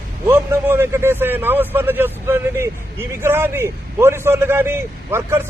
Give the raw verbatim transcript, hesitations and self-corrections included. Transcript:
ఓం నమో వెంకటేశాయ నామస్మరణ చేస్తున్నానని ఈ విగ్రహాన్ని పోలీసు వాళ్ళు గాని వర్కర్స్.